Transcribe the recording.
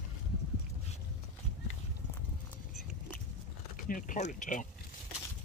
Yeah, it's hard to tell.